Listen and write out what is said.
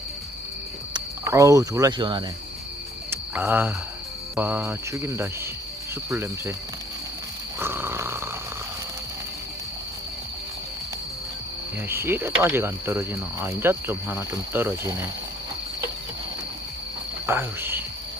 어우, 졸라 시원하네. 아, 와, 죽인다, 씨. 숯불 냄새. 야, 씨래도 아직 안 떨어지나. 아, 인자 좀 하나 좀 떨어지네. 아유, 씨.